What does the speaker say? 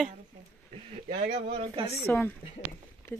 Фасон.